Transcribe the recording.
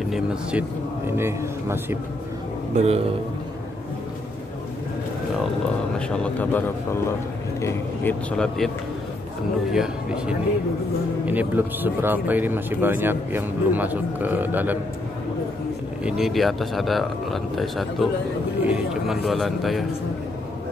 Ini masjid ini masih ya Allah, Masya Allah, tabarakallah. Ini Id, salat Id penuh ya di sini. Ini belum seberapa, ini masih banyak yang belum masuk ke dalam. Ini di atas ada lantai satu, ini cuma dua lantai ya.